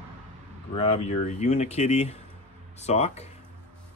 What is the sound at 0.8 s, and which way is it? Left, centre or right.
Speech, centre.